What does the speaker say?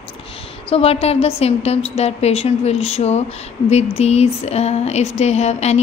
So what are the symptoms that patient will show with these if they have any